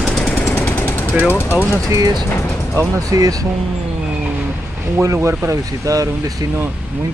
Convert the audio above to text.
Pero aún así es un buen lugar para visitar, un destino muy